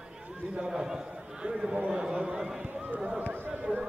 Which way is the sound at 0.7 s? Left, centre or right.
Centre.